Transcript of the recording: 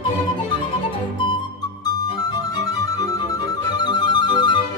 (no speech)